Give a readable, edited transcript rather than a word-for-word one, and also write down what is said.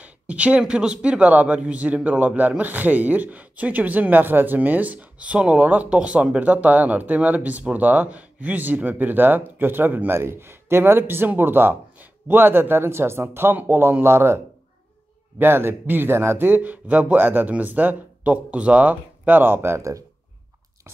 2n plus 1 bərabər 121 ola bilərmi? Xeyr. Çünki bizim məxrəcimiz son olaraq 91-də dayanır. Deməli, biz burada 121-də götürə bilmərik. Deməli, bizim burada bu ədədlərin içərisindən tam olanları, bəli, bir dənədir və bu ədədimiz də 9-a bərabərdir.